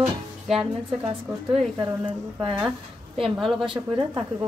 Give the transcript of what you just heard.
গার্মেন্টসে কাজ করতো, এই কারণে পায়া প্রেম ভালোবাসা করে তাকে।